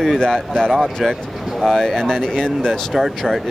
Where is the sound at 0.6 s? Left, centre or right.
Centre.